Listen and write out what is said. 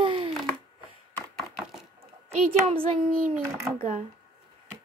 Идем за ними. Ага.